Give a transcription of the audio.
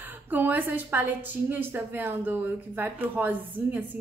Com essas paletinhas, tá vendo? Que vai pro rosinha, assim,